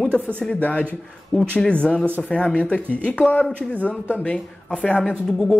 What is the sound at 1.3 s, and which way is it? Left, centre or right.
Speech, centre.